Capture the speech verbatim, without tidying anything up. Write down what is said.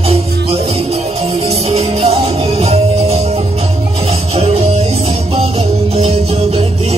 वही तो थोड़ी सी खाक है। शर्माई सी बगल में जो बैठी।